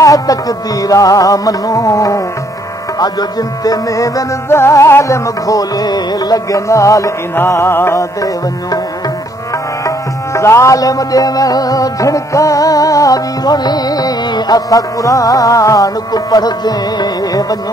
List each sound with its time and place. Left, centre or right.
0.0 s music: left
3.0 s music: left
4.5 s music: left
7.3 s music: left
9.8 s music: left